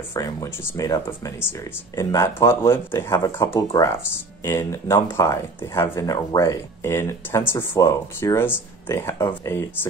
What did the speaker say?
Frame, which is made up of many series. In Matplotlib, they have a couple graphs. In NumPy, they have an array. In TensorFlow, Keras, they have a